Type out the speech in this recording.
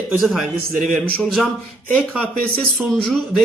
Özet halinde sizlere vermiş olacağım. EKPSS sonucu ve